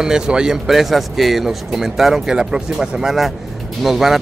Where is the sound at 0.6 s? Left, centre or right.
Centre.